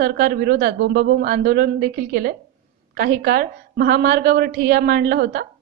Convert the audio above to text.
सरकार विरोधात बोंबाबोंब आंदोलन देखील केलंय. काही काळ महामार्गावर ठिय्या मांडला होता.